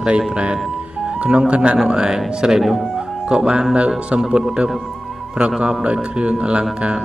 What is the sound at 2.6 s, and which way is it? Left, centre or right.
Speech, centre.